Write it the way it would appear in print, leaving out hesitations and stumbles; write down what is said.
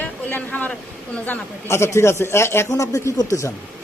ওইলেন আমার কোনো জানা পাতি। আচ্ছা ঠিক আছে, এখন আপনি কি করতে চান?